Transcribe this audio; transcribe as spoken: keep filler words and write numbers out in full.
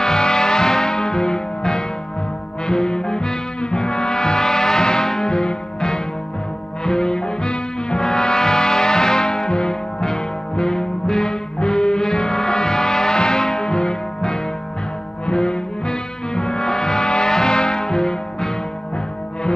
(no speech)